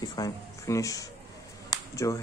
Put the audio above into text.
Fine finish जो।